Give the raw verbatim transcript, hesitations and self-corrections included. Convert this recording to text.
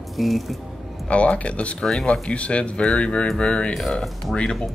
Mm-hmm. I like it. The screen, like you said, is very, very, very uh, readable.